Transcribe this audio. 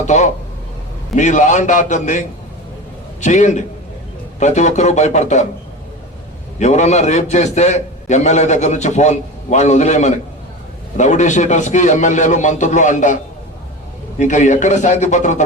తో మీ law and ఆర్డర్ని చేయండి. ప్రతి ఒక్కరూ భయపడతారు. ఎవరన్నా రేప్ చేస్తే ఎమ్మెల్యే దగ్గర నుంచి ఫోన్, వాళ్ళని వదిలేయమని. రౌడీ షీటర్స్ కి ఎమ్మెల్యేలు మంత్రులు అండ. ఇంకా ఎక్కడ శాంతి భద్రత?